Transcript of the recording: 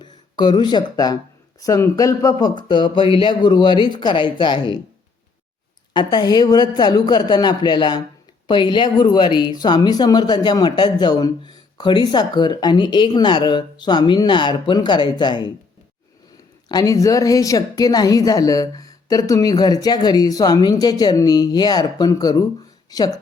करू शकता. संकल्प फक्त पहिल्या गुरुवारीच करायचा आहे. आता हे व्रत चालू करताना आपल्याला पहिल्या गुरुवारी स्वामी समर्थांच्या मठात जाऊन खडीसाखर आणि एक नारळ स्वामींना अर्पण करायचं आहे. आणि जर हे शक्य नाही झालं तर तुम्ही घरच्या घरी स्वामींच्या चरणी हे अर्पण करू शकता.